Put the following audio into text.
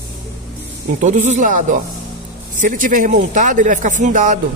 Em todos os lados, ó. Se ele tiver remontado, ele vai ficar afundado.